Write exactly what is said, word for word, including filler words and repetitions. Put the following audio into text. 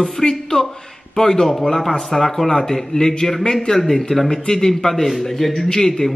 Soffritto, poi dopo la pasta la colate leggermente al dente, la mettete in padella, gli aggiungete un